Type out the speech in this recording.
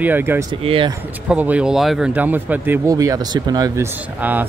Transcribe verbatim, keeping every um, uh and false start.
Video goes to air, it's probably all over and done with, but there will be other Supernovas uh,